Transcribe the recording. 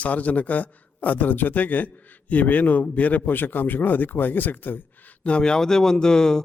ಸಾರಜನಕ ಅದರ ಜೊತೆಗೆ ಇವೇನು ಬೇರೆ ಪೋಷಕಾಂಶಗಳು ಅಧಿಕವಾಗಿ ಸಿಗ್ತವೆ. ನಾವು ಯಾವುದೇ ಒಂದು.